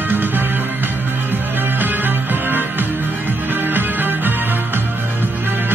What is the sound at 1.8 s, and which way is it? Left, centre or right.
Music, right.